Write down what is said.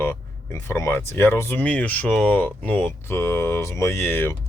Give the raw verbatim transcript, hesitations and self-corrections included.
інформація. Я розумію, що, ну, от, е, з моєї.